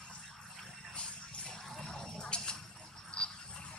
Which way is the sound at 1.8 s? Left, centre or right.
Centre.